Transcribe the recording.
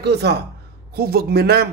Cơ sở khu vực miền Nam.